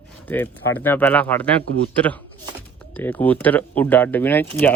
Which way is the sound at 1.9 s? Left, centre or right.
Centre.